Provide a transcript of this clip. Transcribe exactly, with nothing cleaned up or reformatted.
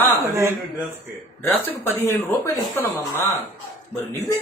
Dress కి పదిహేను రూపాయలు ఇస్తున్నామమ్మా. మరి నువ్వే.